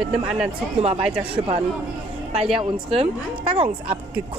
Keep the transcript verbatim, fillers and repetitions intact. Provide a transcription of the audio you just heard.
Mit einem anderen Zugnummer weiter schippern, weil ja unsere Waggons abgekommen.